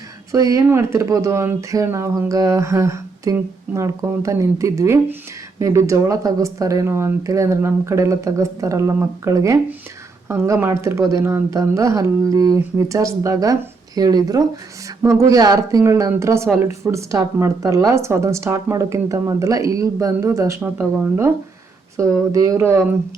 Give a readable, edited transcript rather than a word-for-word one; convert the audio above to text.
So ಏನು ಮಾಡ್ತಿರ್ಬೋದು ಅಂಥೇಳಿ ನಾವು ಹಂಗೆ ಥಿಂಕ್ ಮಾಡ್ಕೊತ ನಿಂತಿದ್ವಿ. ಮೇ ಬಿ ಜವಳ ತೆಗಿಸ್ತಾರೇನೋ ಅಂತೇಳಿ, ಅಂದ್ರೆ ನಮ್ಮ ಕಡೆ ಎಲ್ಲ ತೆಗಿಸ್ತಾರಲ್ಲ ಮಕ್ಕಳಿಗೆ, ಹಂಗೆ ಮಾಡ್ತಿರ್ಬೋದೇನೋ ಅಂತಂದು ಅಲ್ಲಿ ವಿಚಾರಿಸಿದಾಗ ಹೇಳಿದರು, ಮಗುಗೆ 6 ತಿಂಗಳ ನಂತರ solid food start ಮಾಡ್ತಾರಲ್ಲ, ಸೊ ಅದನ್ನು ಸ್ಟಾರ್ಟ್ ಮಾಡೋಕ್ಕಿಂತ ಮೊದಲ ಇಲ್ಲಿ ಬಂದು ದರ್ಶನ ತಗೊಂಡು, ಸೊ ದೇವರು.